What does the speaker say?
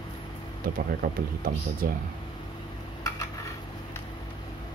Kita pakai kabel hitam saja.